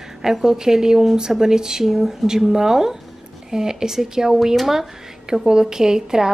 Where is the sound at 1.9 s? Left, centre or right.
Centre.